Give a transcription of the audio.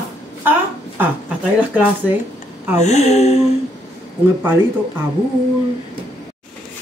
A, A. Hasta ahí las clases. Abul. Con el palito, abul.